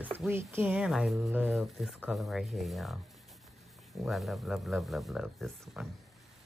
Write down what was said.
This weekend, I love this color right here, y'all. Ooh, I love, love, love, love, love this one.